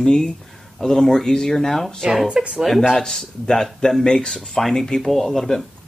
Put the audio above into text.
Me a little more easier now. So Yeah, it's excellent. And that makes finding people a little bit.